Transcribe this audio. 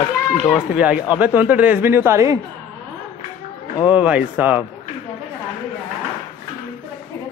दोस्त भी आ गया। अबे तुमने तो ड्रेस भी नहीं उतारी। ओ भाई साहब।